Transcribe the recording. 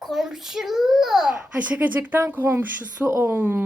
Komşulu. Ha, şakacıktan komşusu olmuş.